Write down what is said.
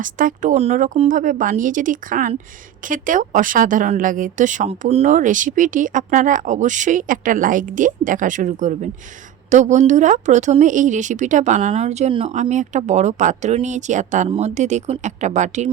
নাস্তা একটু অন্যরকমভাবে বানিয়ে যদি খান, খেতেও অসাধারণ লাগে। তো সম্পূর্ণ রেসিপিটি আপনারা অবশ্যই একটা লাইক দিয়ে দেখা শুরু করবেন। তো বন্ধুরা, প্রথমে এই রেসিপিটা বানানোর জন্য আমি একটা বড় পাত্র নিয়েছি আর তার মধ্যে দেখুন একটা বাটির